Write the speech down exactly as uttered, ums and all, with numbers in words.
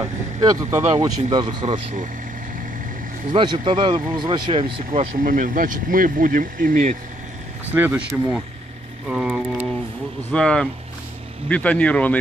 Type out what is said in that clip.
Это тогда очень даже хорошо. Значит, тогда возвращаемся к вашему моменту. Значит, мы будем иметь к следующему э, забетонированный.